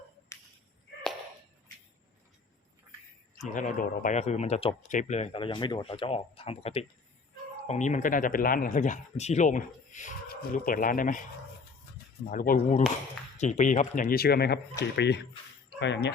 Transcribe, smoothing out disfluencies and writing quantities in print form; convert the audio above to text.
นี่ถ้าเราโดดออกไปก็คือมันจะจบคลิปเลย แต่เรายังไม่โดดเราจะออกทางปกติ ตรงนี้มันก็น่าจะเป็นร้านอะไรสักอย่างเป็นที่โล่งเลย ไม่รู้เปิดร้านได้ไหม หมารู้ว่าดูกี่ปีครับ อย่างนี้เชื่อไหมครับ กี่ปี ก็อย่างเงี้ย